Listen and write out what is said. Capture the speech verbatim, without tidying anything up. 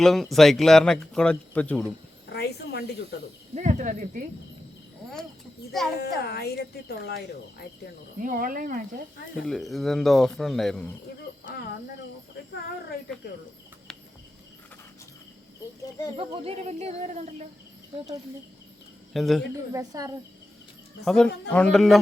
സൈക്കിളുകാരനൊക്കെ കൂടെ ഇപ്പൊ ചൂടും. റൈസും വണ്ടി ചുട്ടതും. ഇതിന് എത്ര ദീപ്തി? ഇത് ആയിരത്തി തൊള്ളായിരോ ആയിരത്തി എണ്ണൂറോ. നീ ഓൺലൈൻ വാങ്ങിച്ചേ? ഇല്ല, ഇതെന്തോ ഓഫർ ഉണ്ടായിരുന്നു. ഇത് ആ അന്നേരം ഓഫർ. ഇപ്പൊ ആ ഒരു റേറ്റ് ഒക്കെ ഉള്ളൂ. ഇപ്പൊ പുതിയൊരു വലിയ ഇത് വരുന്നുണ്ടല്ലോ ഇരുപത്തെട്ടില്. എന്ത്? ബസാറ്. അത് ഉണ്ടല്ലോ.